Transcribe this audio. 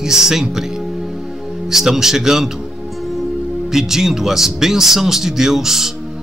E sempre. Estamos chegando, pedindo as bênçãos de Deus.